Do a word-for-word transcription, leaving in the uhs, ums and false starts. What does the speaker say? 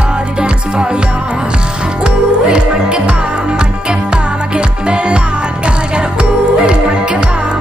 Body dance for ya. Ooh, ma che va, ma che va, ma che bella. Gotta get ooh, ma che va.